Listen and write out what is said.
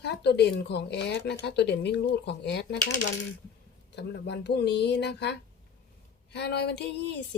คะตัวเด่นของแอดนะคะ ตัวเด่นวิ่งรูดของแอดนะคะ วัน สำหรับวันพรุ่งนี้นะคะ ฮานอยวันที่